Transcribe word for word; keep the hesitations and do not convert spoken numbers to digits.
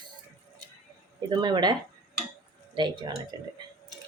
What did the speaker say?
ഇതും ഇവിടെ ഡേറ്റ് വന്നിട്ടുണ്ട്.